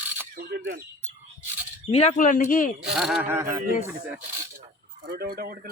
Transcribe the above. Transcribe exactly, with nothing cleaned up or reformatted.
মিরাকুলার নাকি? হ্যাঁ হ্যাঁ হ্যাঁ। আর ওটা ওটা ওটা।